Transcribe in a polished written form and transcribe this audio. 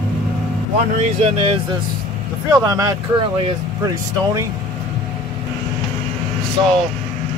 One reason is this: the field I'm at currently is pretty stony. So